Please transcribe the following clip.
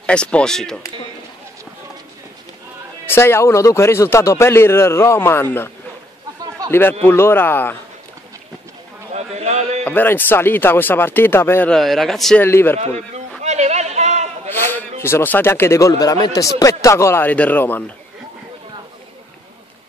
Esposito. 6-1 dunque il risultato per il Roman. Liverpool ora davvero in salita questa partita per i ragazzi del Liverpool. Ci sono stati anche dei gol veramente spettacolari del Roman.